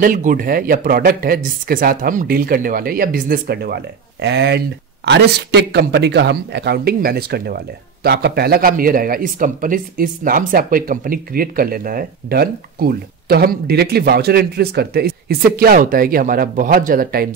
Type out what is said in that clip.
Good है या product है जिसके साथ हम डील करने वाले हैं या बिजनेस करने वाले हैं। And RS take company का हम अकाउंटिंग मैनेज करने वाले हैं। तो आपका पहला काम ये रहेगा, इस नाम से आपको एक कंपनी क्रिएट कर लेना है। Done, cool. तो हम directly voucher entries करते हैं। इससे क्या होता है कि हमारा बहुत ज्यादा टाइम